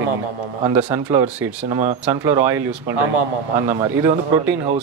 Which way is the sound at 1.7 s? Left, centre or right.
Centre.